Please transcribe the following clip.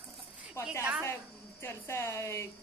50 400।